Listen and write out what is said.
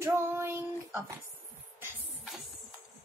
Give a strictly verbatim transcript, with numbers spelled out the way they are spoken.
Drawing of this, this, this.